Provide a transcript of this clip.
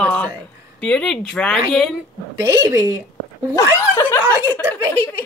Bearded dragon? Baby? Why would the dog eat the baby?